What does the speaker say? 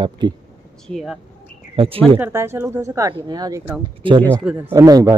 आपकी? अच्छी है। मन अच्छी है। करता है चलो उधर से काट आए आज एक राउंड। चलो। उधर से। नहीं भाई।